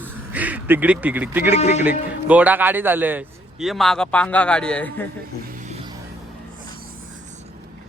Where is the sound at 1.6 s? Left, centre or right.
Centre.